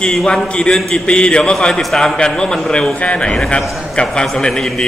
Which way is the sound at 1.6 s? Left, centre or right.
Centre.